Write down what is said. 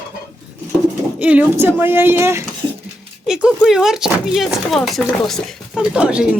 І Любця моя є. І Куку Ігорчик є, сховався за доски. Там теж він.